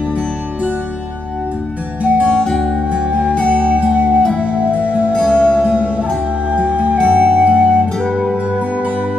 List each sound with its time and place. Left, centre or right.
2.0 s music: right
2.5 s music: centre
2.9 s music: right
5.1 s music: left
5.8 s music: right